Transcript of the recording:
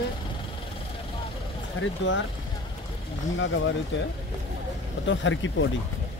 हरिद्वार गंगा गवारी ते तो हर की पौड़ी।